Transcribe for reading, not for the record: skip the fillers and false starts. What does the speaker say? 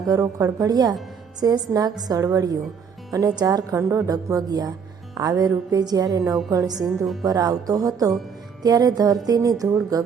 સાગરો ખળભળ્યા, શેષનાગ સળવળ્યો અને ચાર ખંડો ડગમગ્યા. આવે રૂપે જ્યારે નવઘણ સિંધ ઉપર આવતો હતો ત્યારે ધરતીની ધૂળ.